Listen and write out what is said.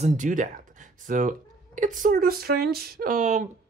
Do that. So it's sort of strange.